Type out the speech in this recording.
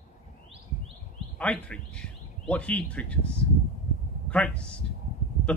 I preach what he preaches, Christ, the